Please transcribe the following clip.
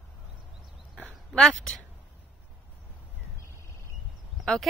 Left. Okay.